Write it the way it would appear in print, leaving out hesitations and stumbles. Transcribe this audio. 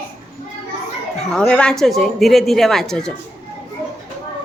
હા, હવે વાંચો છે, ધીરે ધીરે વાંચો છો.